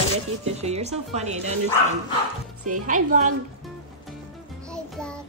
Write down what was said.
Get you tissue. You're so funny. I don't understand. Say hi, vlog. Hi, vlog.